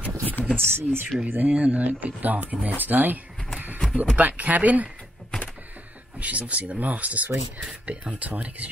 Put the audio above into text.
You can see through there, no, a bit dark in there today. We've got the back cabin, which is obviously the master suite. A bit untidy because